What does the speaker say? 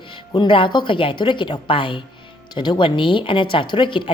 คุณราวก็ขยายธุรกิจออกไป จนทุกวันนี้อาณาจักรธุรกิจ